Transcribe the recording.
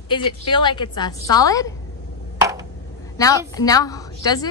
Does it feel like it's a solid? Now, does it?